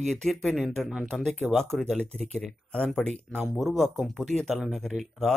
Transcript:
தீர்ப்பேன் என்று நான் தந்தைக்கு வாக்குறுதி அளித்திருக்கிறேன். அதன்படி நாம் உருவாக்கும் புதிய தலைநகரில்.